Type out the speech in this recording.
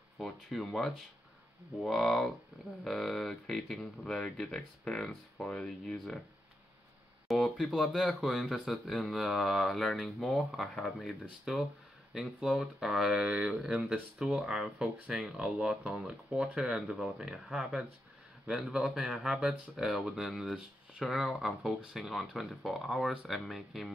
For too much while creating very good experience for the user. For people up there who are interested in learning more, I have made this tool, Inkfloat. In this tool, I'm focusing a lot on the quarter and developing habits. Then developing habits within this journal, I'm focusing on 24 hours and making